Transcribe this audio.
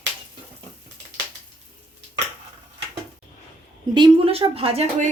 ডিমগুলো সব ভাজা হয়ে